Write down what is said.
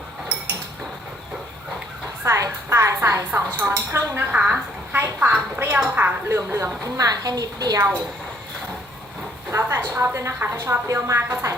ใส่ต่ายใส่2ช้อนครึ่งนะคะ ให้ความเปรี้ยวค่ะ เหลื่อมๆขึ้นมาแค่นิดเดียว แล้วแต่ชอบด้วยนะคะ ถ้าชอบเปรี้ยวมากก็ใส่